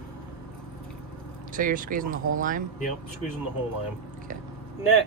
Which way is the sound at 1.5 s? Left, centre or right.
Right.